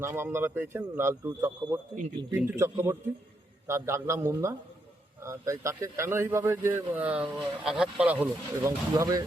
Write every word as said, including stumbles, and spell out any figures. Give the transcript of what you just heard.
নাম আপনারা পেয়েছেন লালটু চক্রবর্তী, পিন্টু চক্রবর্তী, তার ডাকনাম মুন্না। আহ, তাই তাকে কেন এইভাবে যে আহ, আঘাত করা হলো এবং কিভাবে।